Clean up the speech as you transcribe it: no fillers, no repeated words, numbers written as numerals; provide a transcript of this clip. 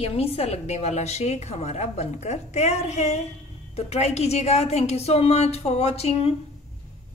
Yummy सा लगने वाला शेक हमारा बनकर तैयार है। तो ट्राई कीजिएगा। Thank you so much for watching.